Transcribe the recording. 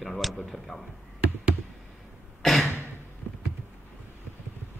ကျွန်တော်တို့ကဒီလိုထပ်ပြောင်းမယ်။